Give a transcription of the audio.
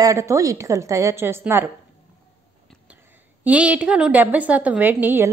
పేడతో ఇటుకలు తయారు చేస్తున్నారు. ఈ ఇటుకలు 70% వేడిని.